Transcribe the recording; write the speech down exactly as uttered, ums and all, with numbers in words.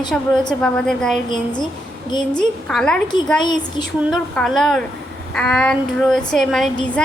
সব রয়েছে বাবাদের গায়ের গেঞ্জি। গেঞ্জি কালার কি গাইস, কি সুন্দর কালার অ্যান্ড রয়েছে মানে ডিজাইন।